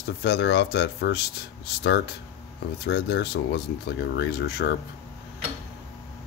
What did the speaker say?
To feather off that first start of a thread there so it wasn't like a razor sharp.